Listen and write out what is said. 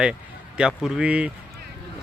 आहे. त्यापूर्वी.